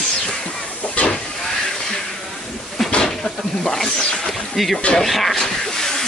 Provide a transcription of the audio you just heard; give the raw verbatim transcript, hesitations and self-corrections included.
Mas. Iki pera.